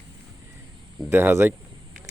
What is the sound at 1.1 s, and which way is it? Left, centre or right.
Speech, right.